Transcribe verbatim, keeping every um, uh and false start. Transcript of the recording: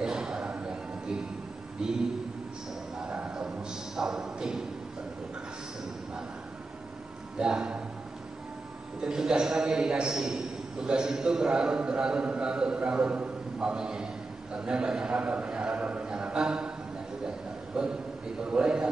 Orang yang mukim di sementara atau mustautin, penduduk asli di Malang. Dah, itu tugas lagi dikasih. Tugas itu berlarut, berlarut, berlarut, berlarut umpamanya. Karena banyak rapat, banyak rapat, banyak rapat, dan tugas tersebut diperbolehkan.